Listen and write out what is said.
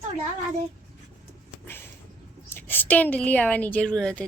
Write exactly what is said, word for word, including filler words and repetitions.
Stand લઈ આવવાની જરૂર હતી.